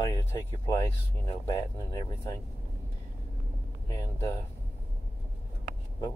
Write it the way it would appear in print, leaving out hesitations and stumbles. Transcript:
To take your place, you know, batting and everything. And but.